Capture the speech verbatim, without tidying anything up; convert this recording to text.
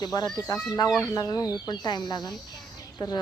ते बराटिका असं नाव होणार नाही, पण टाईम लागेल. तर.